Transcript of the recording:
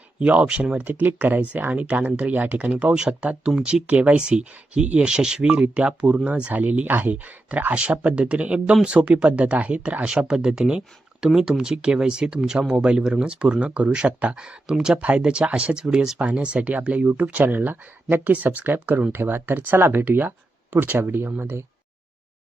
या ऑप्शनवरती क्लिक करायचे आणि त्यानंतर या ठिकाणी पाहू शकता, तुमची KYC ही यशस्वीरित्या पूर्ण झालेली आहे. तर अशा पद्धतीने एकदम सोपी पद्धत आहे. तर अशा पद्धतीने तुम्ही तुमची KYC तुमच्या मोबाईलवरूनच पूर्ण करू शकता. तुमच्या फायद्याच्या अशाच व्हिडिओज पाहण्यासाठी आपल्या यूट्यूब चॅनलला नक्की सबस्क्राईब करून ठेवा. तर चला, भेटूया पुढच्या व्हिडिओमध्ये.